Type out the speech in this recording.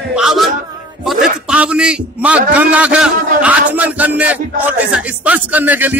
पावन पतित पावनी माँ गंगा का आचमन करने और इसे स्पर्श करने के लिए।